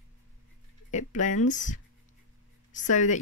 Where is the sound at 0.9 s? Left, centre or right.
Left.